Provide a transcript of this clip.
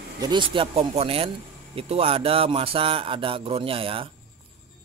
Jadi setiap komponen itu ada massa, ada groundnya ya.